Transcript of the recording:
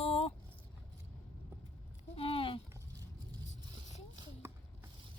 Sinking.